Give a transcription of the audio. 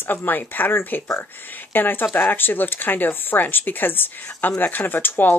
Of my pattern paper. And I thought that actually looked kind of French because that kind of a toile.